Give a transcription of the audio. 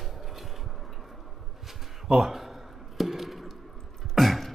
Ó.